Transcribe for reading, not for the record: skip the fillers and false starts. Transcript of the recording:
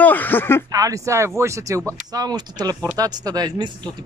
Али сега е вој ще ти само уште телепортацијата да ја измислите оти.